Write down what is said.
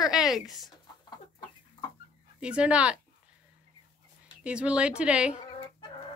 Eggs. These are not. These were laid today.